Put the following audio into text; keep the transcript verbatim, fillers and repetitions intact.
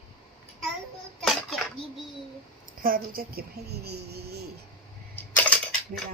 แล้วจะเก็บดี ครับลูกจะเก็บให้ดีๆ เวลา